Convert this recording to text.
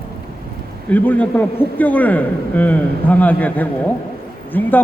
일본 열도로 폭격을 당하게 되고.